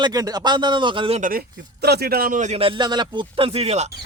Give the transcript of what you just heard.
ഒക്കെ ഉണ്ട്. അപ്പൊ അതെന്താണെന്ന് നോക്കാം. ഇത് കണ്ടത് ഇത്ര സീഡാണ് നമ്മൾ വെച്ചിട്ടുണ്ട്. എല്ലാം നല്ല പുത്തൻ സീഡുകളാണ്.